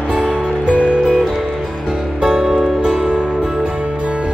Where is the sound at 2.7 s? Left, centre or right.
Right.